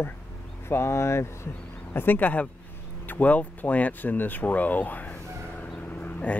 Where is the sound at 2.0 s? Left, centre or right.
Left.